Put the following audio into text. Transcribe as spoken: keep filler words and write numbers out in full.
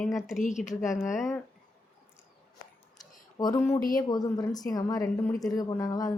தேங்காய் திருகிக்கிட்டு இருக்காங்க. ஒரு மூடியே போதும் ஃப்ரெண்ட்ஸ். எங்கள் அம்மா ரெண்டு மூடி திருக போனாங்களா.